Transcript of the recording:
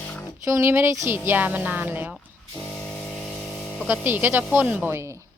ช่วงนี้ไม่ได้ฉีดยามานานแล้ว ปกติก็จะพ่นบ่อย